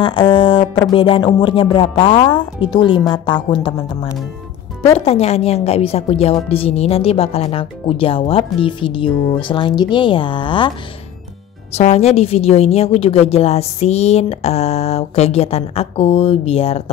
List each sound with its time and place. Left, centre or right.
0.0 s a woman's voice: centre
11.7 s a woman's voice: left